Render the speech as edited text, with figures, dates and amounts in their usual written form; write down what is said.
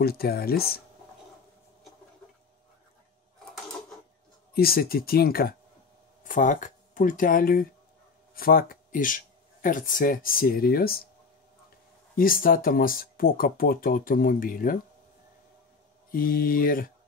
Pultelis. Jis atitinka FAC pulteliui, FAC iš RC serijos. Jis statomas po kapotu automobilio ir.